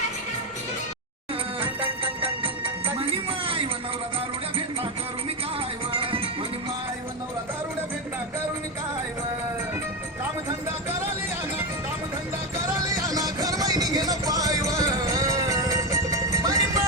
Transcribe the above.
मनी माय व नवरा दारुड्या भेटना करू मी काय व, मनी माय व नवरा दारुड्या भेटना करू मी काय व. काम धंदा कराले याना, काम धंदा कराले याना, घर महिनी घेणं पाय व. मनी.